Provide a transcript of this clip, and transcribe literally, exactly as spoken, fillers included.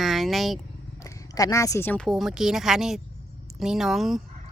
ใน กระหน้าสีชมพูเมื่อกี้นะคะ นี่ นี่น้อง